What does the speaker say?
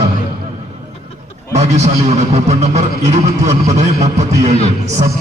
ഭാഗ്യശാലിയുടെ coupon number 2937.